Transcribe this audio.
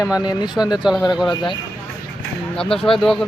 মানে নিঃসন্দেহে চলাফেরা করা যায়। আপনারা সবাই দোয়া করবেন।